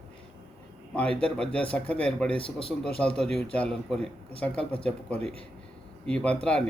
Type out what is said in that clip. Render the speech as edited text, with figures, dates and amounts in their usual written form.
మా ఇద్దరి మధ్య సఖ్యత ఏర్పడి సుఖ సంతోషాలతో జీవించాలనుకొని సంకల్పం చెప్పుకొని ఈ మంత్రాన్ని.